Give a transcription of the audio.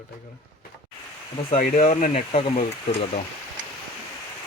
അപ്പോൾ സൈഡ് കവറിന്റെ നെട്ടൊക്കെ നമ്മൾ ഇട്ട് കൊടുക്കാം കേട്ടോ.